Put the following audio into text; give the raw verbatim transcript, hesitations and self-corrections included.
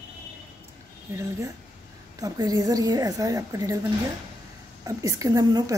ये डल गया। तो आपका इरेजर ये ऐसा है, आपका नीडल बन गया। अब इसके अंदर हम लोग।